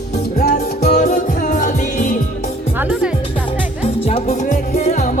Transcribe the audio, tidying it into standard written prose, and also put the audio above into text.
রাত করো খালি। ভালো গাইছো চাচা এটা। চাবুক রেখে।